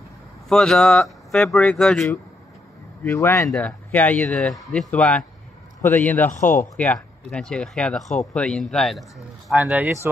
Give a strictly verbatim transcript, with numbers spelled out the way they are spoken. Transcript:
For the fabric re rewind, here is this one, put in the hole here. You can check here the hole, put inside, and this.